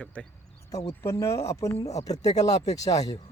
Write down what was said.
शकताय? आता उत्पन्न आपण प्रत्येकाला अपेक्षा आहे.